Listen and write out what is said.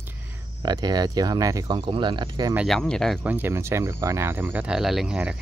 Rồi thì chiều hôm nay thì con cũng lên ít cái mai giống gì đó, rồi quý anh chị mình xem được loại nào thì mình có thể là liên hệ đặt.